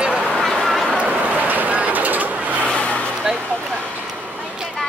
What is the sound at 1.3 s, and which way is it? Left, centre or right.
Vehicle, right.